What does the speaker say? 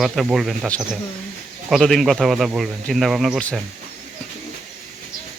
কথাবার্তা বলবেন তার সাথে? কতদিন কথাবার্তা বলবেন, চিন্তা ভাবনা করছেন?